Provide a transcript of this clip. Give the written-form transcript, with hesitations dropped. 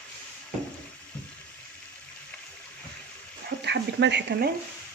أحط حبه ملح كمان.